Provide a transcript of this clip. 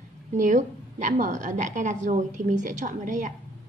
Nếu đã cài đặt rồi thì mình sẽ chọn vào đây ạ.